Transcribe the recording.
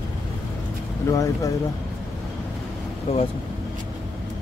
이리 와, 이리 와, 이리 와. 들어가서.